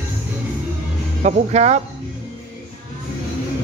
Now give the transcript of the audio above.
ขอบคุณครับ